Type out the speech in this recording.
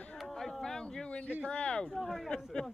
I found you in the crowd.